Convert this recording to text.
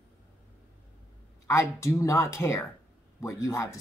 I do not care what you have to